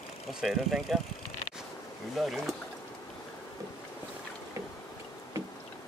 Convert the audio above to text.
Nå ser hun, tenker jeg. Full av rus.